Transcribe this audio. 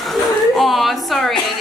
Oh, sorry, Eddie.